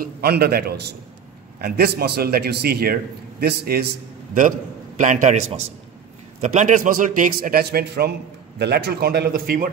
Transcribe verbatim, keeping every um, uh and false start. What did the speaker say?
Under that also. And this muscle that you see here, this is the plantaris muscle. The plantaris muscle takes attachment from the lateral condyle of the femur.